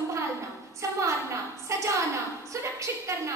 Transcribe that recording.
संभालना, संवारना, सजाना, सुरक्षित करना।